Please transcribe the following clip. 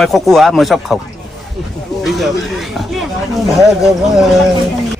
মই খকুৱা, মই চব খাওঁ।